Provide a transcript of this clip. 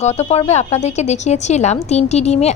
গত পর্বে আপনাদেরকে দেখিয়েছিলাম 3টি ডিমে।